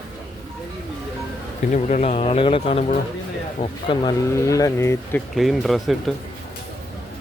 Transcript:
പിന്നെ ഇവിടെയുള്ള ആളുകളെ കാണുമ്പോഴും ഒക്കെ നല്ല NEET clean dress ഇട്ട്.